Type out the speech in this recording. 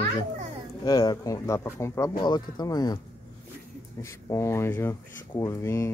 É, dá pra comprar bola aqui também, ó. Esponja, escovinha.